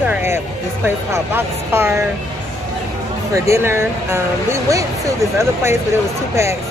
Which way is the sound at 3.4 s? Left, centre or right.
Centre.